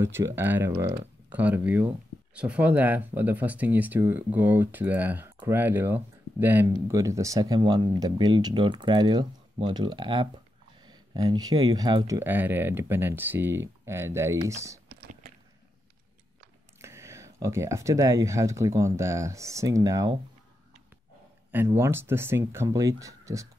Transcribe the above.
To add our CardView. So for that, the first thing is to go to the Gradle, then go to the second one, the build.gradle module app, and here you have to add a dependency, and that is okay. After that, you have to click on the sync now, and once the sync complete, just